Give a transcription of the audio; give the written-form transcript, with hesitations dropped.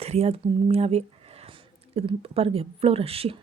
தெரியாது உண்மையாகவே. இது பாருங்கள் எவ்வளோ ரஷ்ஷு.